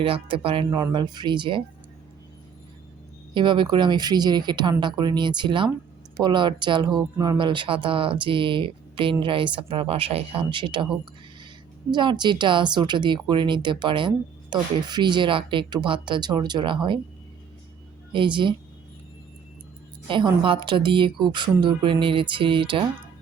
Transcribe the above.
রাখতে পারেন নর্মাল ফ্রিজে। এভাবে করে আমি ফ্রিজে রেখে ঠান্ডা করে নিয়েছিলাম। পোলাওয়ার চাল হোক, নর্মাল সাদা যে প্লেন রাইস আপনারা বাসায় খান সেটা হোক, যার যেটা আছে ওটা দিয়ে করে নিতে পারেন। তবে ফ্রিজে রাখলে একটু ভাতটা ঝরঝরা হয়। এই যে এখন ভাতটা দিয়ে খুব সুন্দর করে নেড়ে ছেড়ে এটা।